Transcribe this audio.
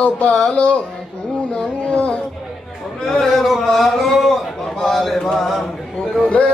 Los palos, una luz. Los palos, papá le van.